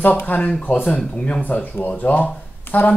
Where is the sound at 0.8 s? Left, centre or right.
Left.